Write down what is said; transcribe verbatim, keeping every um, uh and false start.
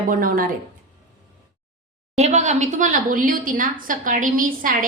बनवणार आहेत. हे बघा, मी तुम्हाला बोलली होती ना, सकाळी मी साडे.